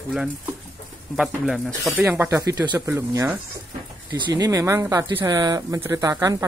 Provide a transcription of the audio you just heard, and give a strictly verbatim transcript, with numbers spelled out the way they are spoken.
Bulan, empat bulan. Nah, seperti yang pada video sebelumnya, di sini memang tadi saya menceritakan.